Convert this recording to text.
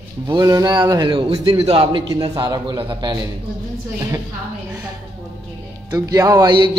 बोलो ना यार, हेलो। उस दिन भी तो आपने कितना सारा बोला था पहले दिन। उस दिन सोहेल था मेरे साथ सपोर्ट के लिए। तो क्या हुआ ये?